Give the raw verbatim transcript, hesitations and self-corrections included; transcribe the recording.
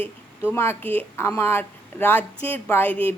তোমাকে আমার রাজ্যের বাইরে।